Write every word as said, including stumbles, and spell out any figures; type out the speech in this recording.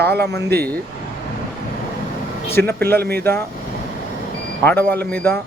చాలామంది చిన్నపిల్లల మీద, ఆడవాళ్ళ మీద.